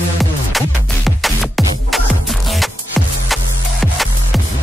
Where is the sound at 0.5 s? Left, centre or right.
Centre.